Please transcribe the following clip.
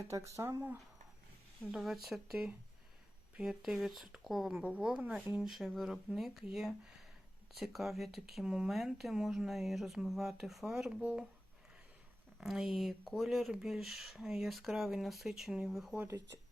Так само 25% бавовна, інший виробник, є цікаві такі моменти, можна і розмивати фарбу, і колір більш яскравий, насичений виходить.